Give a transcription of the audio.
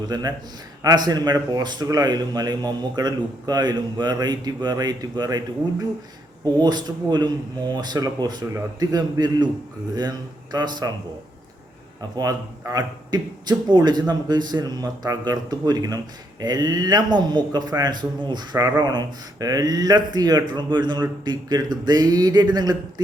തന്നെ ആ സിനിമയുടെ പോസ്റ്ററുകളായാലും അല്ലെങ്കിൽ മമ്മൂക്കയുടെ ലുക്കായാലും variety variety variety. ഒരു പോസ്റ്റർ പോലും മോശമുള്ള പോസ്റ്ററില്ല. അതിഗംഭീര ലുക്ക്, എന്താ സംഭവം. അപ്പോൾ അത് അടിച്ച് പൊളിച്ച് നമുക്ക് ഈ സിനിമ തകർത്ത് പൊരിക്കണം. എല്ലാ മമ്മൂക്ക ഫാൻസും ഒന്ന് ഉഷാറാവണം. എല്ലാ തിയേറ്ററും പോയി നിങ്ങൾ ടിക്കറ്റ് എടുത്ത് ധൈര്യമായിട്ട് നിങ്ങൾ.